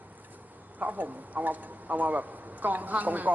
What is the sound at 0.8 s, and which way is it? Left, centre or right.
Speech, right.